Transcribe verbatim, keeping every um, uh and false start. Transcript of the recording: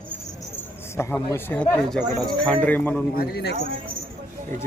सहा म्हशी आहेत त्यांच्याकडे आज. खांडरे म्हणून. याची.